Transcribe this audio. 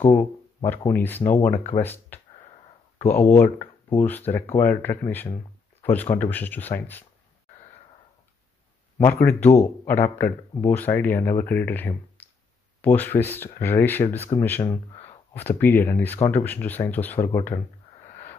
Marconi is now on a quest to award Bose the required recognition for his contributions to science. Marconi, though adopted Bose's idea, never credited him. Bose faced racial discrimination of the period and his contribution to science was forgotten.